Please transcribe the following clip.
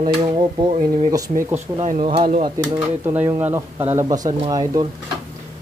Na yung upo, inimikos-mikos ko na, inuhalo at ito na yung ano, kalalabasan mga idol.